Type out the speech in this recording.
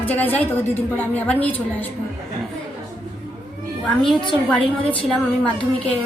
জায়গায় যাই, তোকে 2 দিন পরে আমি আবার নিয়ে চলে আসবো। আমি হচ্ছে বাড়ির মধ্যে ছিলাম, আমি মাধ্যমিকে।